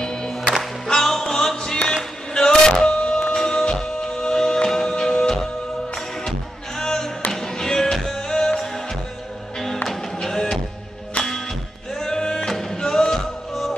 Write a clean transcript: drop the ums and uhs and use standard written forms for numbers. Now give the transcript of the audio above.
I want you to know now that you're there is no.